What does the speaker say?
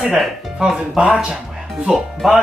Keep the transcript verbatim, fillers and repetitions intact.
世代。さん世代。ばあちゃんもや。嘘。ばあ。